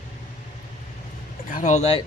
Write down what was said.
I got all that